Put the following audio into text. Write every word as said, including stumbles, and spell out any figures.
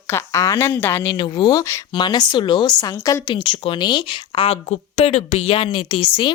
ఆనందాన్ని నువ్వు మనసులో సంకల్పించుకొని ఆ గుప్పెడు బియ్యాన్ని తీసి.